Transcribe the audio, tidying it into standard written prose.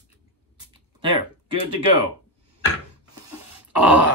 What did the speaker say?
There, good to go. Ah.